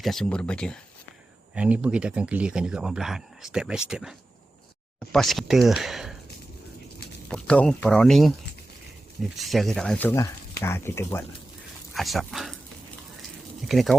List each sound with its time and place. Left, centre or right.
0.0 s speech: centre
7.3 s speech: centre
9.4 s speech: centre
13.7 s speech: centre